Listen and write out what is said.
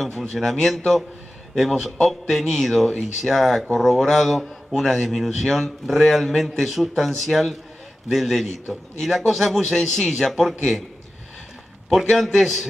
En funcionamiento hemos obtenido y se ha corroborado una disminución realmente sustancial del delito. Y la cosa es muy sencilla, ¿por qué? Porque antes